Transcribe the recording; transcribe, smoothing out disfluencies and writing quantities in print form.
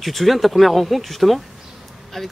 Tu te souviens de ta première rencontre justement? Avec